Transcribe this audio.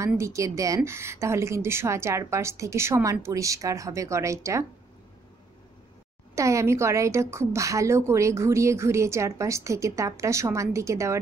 দিকে দেন তাহলে কিন্তু চারপাশ থেকে সমান পরিষ্কার হবে কড়াইটা। তাই আমি কড়াইটা খুব ভালো করে ঘুরিয়ে ঘুরিয়ে চারপাশ থেকে তাপটা সমান দিকে দেওয়ার।